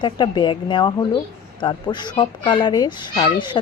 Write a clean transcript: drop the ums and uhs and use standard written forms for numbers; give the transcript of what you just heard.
একটা ব্যাগ নেওয়া হলো। তারপর সব কালারের শাড়ির সাথে।